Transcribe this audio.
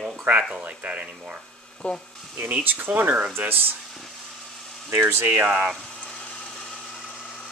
Won't crackle like that anymore. Cool. In each corner of this, there's a